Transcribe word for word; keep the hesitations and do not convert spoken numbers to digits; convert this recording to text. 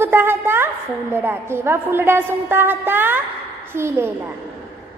હતા? ફૂલડા. કેવા ફૂલડા સૂંઘતા હતા? ખીલેલા.